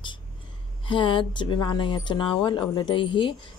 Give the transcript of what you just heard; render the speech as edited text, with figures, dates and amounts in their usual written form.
Had بمعنى يتناول أو لديه.